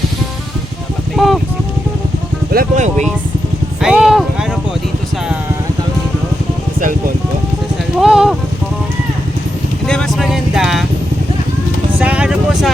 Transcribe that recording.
Dapat may Waze si Kuya. Wala po kayong Waze? Ay, ano po, dito sa, ang tawag dito? Sa cellphone ko? Sa cellphone. Hindi, mas maganda. Sa ano po, sa